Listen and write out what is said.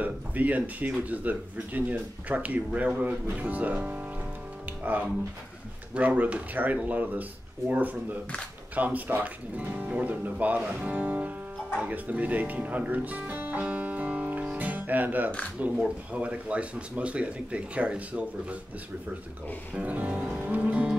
The VNT, which is the Virginia Truckee Railroad, which was a railroad that carried a lot of the ore from the Comstock in northern Nevada, I guess the mid-1800s. And a little more poetic license. Mostly I think they carried silver, but this refers to gold.